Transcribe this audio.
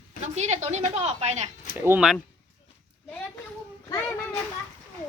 น้องซีแต่ตัวนี้มันบ่ออกไปเนี่ย ไปอุ้มมัน เดี๋ยวพี่อุ้มไม่ไม่ไม่